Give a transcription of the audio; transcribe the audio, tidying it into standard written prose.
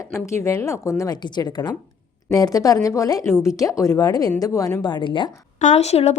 നമുക്ക് ഈ വെള്ളമൊക്കെ ഒന്ന് വറ്റിച്ചെടുക്കണം. നേരത്തെ പറഞ്ഞ പോലെ ലൂബിക്ക ഒരുപാട് വെന്ത് പോകാനും പാടില്ല. ആവശ്യമുള്ള